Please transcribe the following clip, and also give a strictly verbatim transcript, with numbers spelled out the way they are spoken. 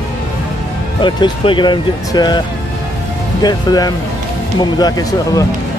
At a kids' playground, it's uh, great for them. Mum and dad can sort of have a